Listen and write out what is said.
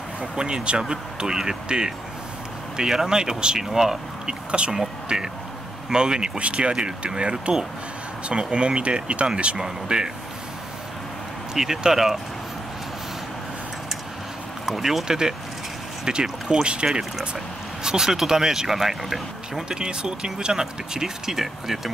ここにジャブッと入れて、でやらないでほしいのは、1箇所持って真上にこう引き上げるっていうのをやると、その重みで傷んでしまうので、入れたらこう両手でできればこう引き上げてください。そうするとダメージがないので、基本的にソーキングじゃなくて霧吹きであげても。